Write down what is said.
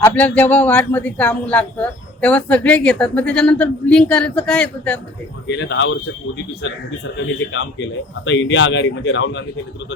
आपल्याला जेव्हा वार्डमध्ये काम लागतं तेव्हा सगळे घेतात, मग त्याच्यानंतर लिंक करायचं काय येतं त्यामध्ये? गेल्या 10 वर्षात मोदी सरकारने जे काम केलंय, आता इंडिया आघाडी म्हणजे राहुल गांधीच्या नेतृत्वात.